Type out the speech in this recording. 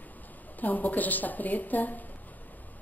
Então, a boca já está preta.